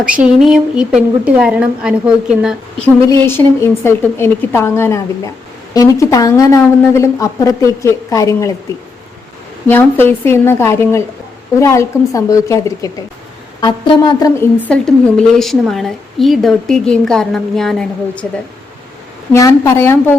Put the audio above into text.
പക്ഷെ ഇനിയും ഈ പെൺകുട്ടി കാരണം അനുഭവിക്കുന്ന ഹ്യൂമിലിയേഷനും ഇൻസൾട്ടും എനിക്ക് താങ്ങാനാവില്ല. എനിക്ക് താങ്ങാനാവുന്നതിലും അപ്പുറത്തേക്ക് കാര്യങ്ങളെത്തി. ഞാൻ ഫേസ് ചെയ്യുന്ന കാര്യങ്ങൾ ഒരാൾക്കും സംഭവിക്കാതിരിക്കട്ടെ. അത്രമാത്രം ഇൻസൾട്ടും ഹ്യൂമിലിയേഷനുമാണ് ഈ ഡേർട്ടി ഗെയിം കാരണം ഞാൻ അനുഭവിച്ചത്. ഞാൻ പറയാൻ.